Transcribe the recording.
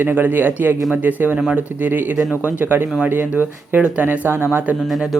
ದಿನಗಳಲ್ಲಿ ಅತಿಯಾಗಿ ಮದ್ಯ ಸೇವನೆ ಮಾಡುತ್ತಿದ್ದೀರಿ, ಇದನ್ನು ಕೊಂಚ ಕಡಿಮೆ ಮಾಡಿ ಎಂದು ಹೇಳುತ್ತಾನೆ. ಸಹನಾ ಮಾತನ್ನು ನೆನೆದು.